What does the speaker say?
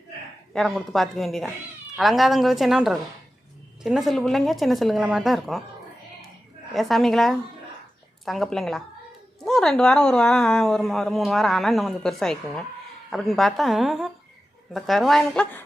இடம் கொடுத்து பார்த்துக்க வேண்டியதான். அலங்காதவங்களை வச்சு என்ன பண்ணுறது? சின்ன செல்லு பிள்ளைங்க சின்ன செல்லுங்கள மாதிரி தான் இருக்கும். ஏ சாமிங்களா, தங்க பிள்ளைங்களா, இன்னும் 2 வாரம் ஒரு வாரம் ஒரு 3 வாரம் ஆனால் இன்னும் கொஞ்சம் பெருசாகிக்குங்க அப்படின்னு பார்த்தா, இந்த கருவாயனுக்கெல்லாம்.